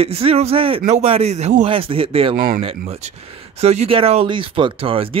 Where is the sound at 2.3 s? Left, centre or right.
Right.